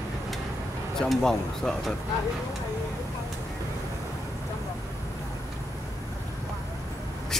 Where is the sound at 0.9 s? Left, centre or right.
Centre.